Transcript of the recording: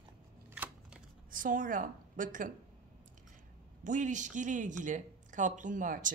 Sonra bakın bu ilişkiyle ilgili kaplumbağa.